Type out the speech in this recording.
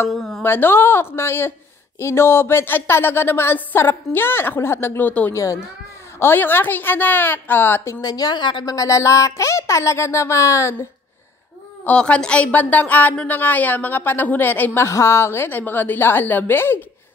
Manok na inoven. Ay, talaga naman ang sarap niyan. Ako lahat nagluto niyan. O, yung aking anak. O, tingnan niyo ang aking mga lalaki. Talaga naman. O, ay bandang ano na nga yan, mga panahon na yan, ay mahangin, ay mga nilalamig.